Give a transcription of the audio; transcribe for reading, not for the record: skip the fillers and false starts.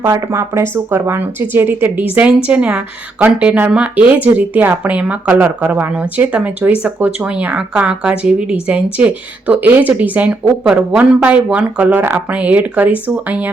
પાર્ટમાં આપણે શું કરવાનું છે? જે રીતે ડિઝાઇન છે ને આ કન્ટેનરમાં, એ જ રીતે આપણે એમાં કલર કરવાનો છે. તમે જોઈ શકો છો, અહીંયા આંકા આંકા જેવી ડિઝાઇન છે, તો એ જ ડિઝાઇન ઉપર one by one colour આપણે એડ કરીશું. અહીંયા.